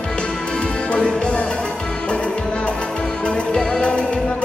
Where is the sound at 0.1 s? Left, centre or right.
Left.